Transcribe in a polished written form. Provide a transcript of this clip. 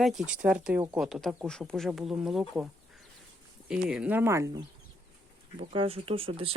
Третій, четвертий окот, таку, щоб уже було молоко. І нормально. Бо кажу, то, що дешевше.